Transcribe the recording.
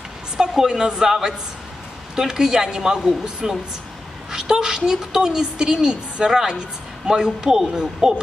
Спокойно заводь, только я не могу уснуть. Что ж никто не стремится ранить мою полную опыт?